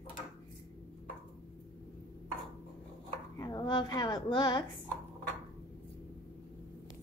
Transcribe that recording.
I love how it looks.